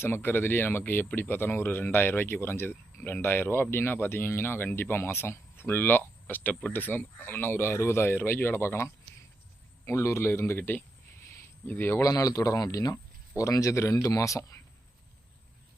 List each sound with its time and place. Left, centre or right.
0.0 s speech: left
12.0 s speech: left